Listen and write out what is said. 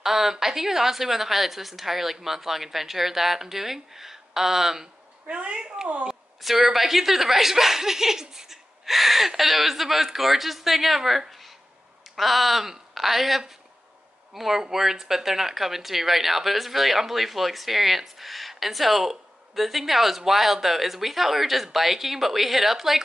I think it was honestly one of the highlights of this entire like month-long adventure that I'm doing. Really? Oh. So we were biking through the rice paddies, and it was the most gorgeous thing ever. I have more words, but they're not coming to me right now. But it was a really unbelievable experience. And so the thing that was wild though is we thought we were just biking, but we hit up like